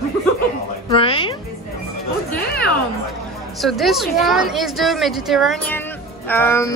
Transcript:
Right? Oh damn! So this one is the Mediterranean.